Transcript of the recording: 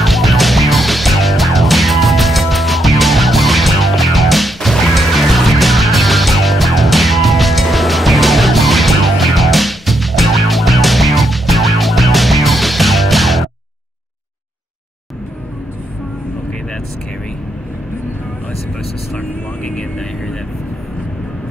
Okay, that's scary. I was supposed to start vlogging and I heard that.